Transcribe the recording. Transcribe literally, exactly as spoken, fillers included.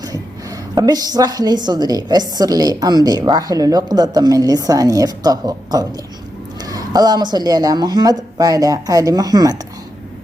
റബ്ബി ഇശ്റഹ് ലി സുദ്രി വയസ്സിർ ലി അംരി വഹ്ലുൽ ഉഖ്ദതം മിൻ ലിസാനി യഫ്ഖഹു ഖൗലി. അല്ലാഹുമ്മ സ്വല്ലി അലാ മുഹമ്മദ് വഅലാ ആലി മുഹമ്മദ്.